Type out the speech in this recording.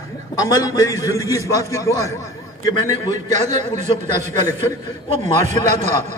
अमल मेरी जिंदगी इस बात की गवाह है कि मैंने वो क्या था 1985 का इलेक्शन, वो मार्शल था।